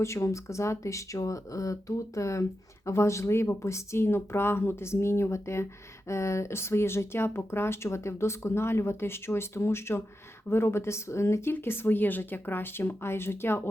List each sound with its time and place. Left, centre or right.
0.0 s speech: left
11.5 s speech: left